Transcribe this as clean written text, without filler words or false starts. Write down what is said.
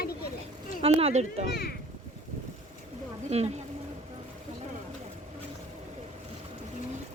അന്നാ അതെടുത്തോ.